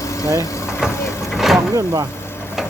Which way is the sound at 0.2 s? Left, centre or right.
Left.